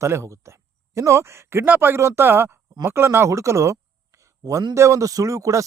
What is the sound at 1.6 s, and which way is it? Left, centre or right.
Speech, right.